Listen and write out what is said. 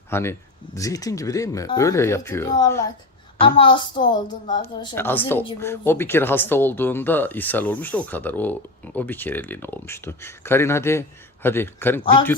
Hani zeytin gibi değil mi? Öyle yapıyor. Yuvarlak. Ama hasta olduğunda arkadaşlar. Hasta bizim gibi uzun. O bir kere hasta olduğunda ishal olmuştu o kadar. O bir kereliğine olmuştu. Karin hadi. Hadi Karin video.